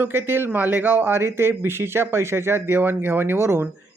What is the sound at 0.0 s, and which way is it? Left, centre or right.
Speech, right.